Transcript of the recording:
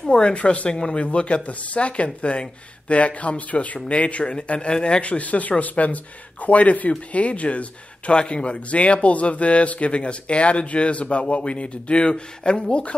More interesting when we look at the second thing that comes to us from nature, and actually Cicero spends quite a few pages talking about examples of this, giving us adages about what we need to do, and we'll come